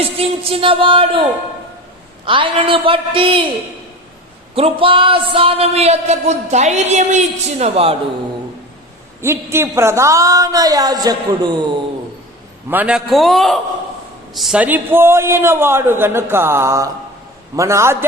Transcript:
ప్రతిష్ఠించిన వాడు, ఆయనను బట్టి కృపాసనము యొద్దకు ధైర్యము ఇచ్చినవాడు, ఇట్టి ప్రధాన యాజకుడు మనకు సరిపోయిన వాడు గనుక మన.